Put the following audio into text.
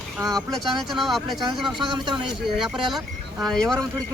आपल्या चॅनलचं नाव सांगा मित्रांनो. या पर्याला व्यवहारामध्ये थोडी.